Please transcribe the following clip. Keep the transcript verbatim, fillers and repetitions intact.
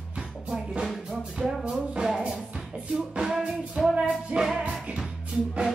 Why you drinking from the devil's glass? It's too early for that, Jack. Too early.